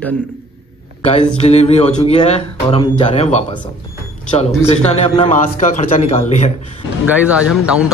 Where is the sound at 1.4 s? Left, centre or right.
Centre.